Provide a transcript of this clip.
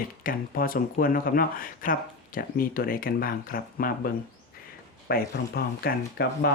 กันพอสมควรเนาะครับเนาะครับ จะมีตัวใดกันบ้างครับ มาเบิง ไปพร้อมๆกันกับบ่าว